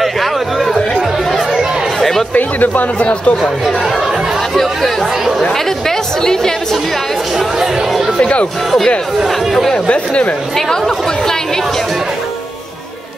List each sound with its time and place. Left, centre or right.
0.0 s a sound: centre
2.0 s chatter: centre
2.3 s speech: left
3.0 s speech: left
5.5 s a woman's voice: centre
7.3 s speech: centre
8.2 s speech: left
9.2 s speech: centre